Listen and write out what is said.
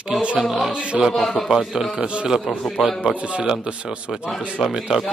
Кинчана Шрила Прабхупад, только Шрила Прабхупад Бхактисиддханта Сарасвати Госвами Тхакур.